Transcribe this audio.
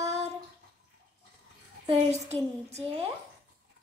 फिर इसके नीचे।